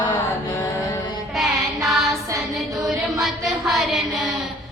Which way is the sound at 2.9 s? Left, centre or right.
Centre.